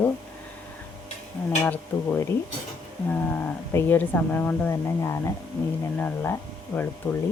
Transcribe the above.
അങ്ങനെ വറുത്ത് കോരി. അപ്പം ഈ ഒരു സമയം കൊണ്ട് തന്നെ ഞാൻ മീനിനുള്ള വെളുത്തുള്ളി.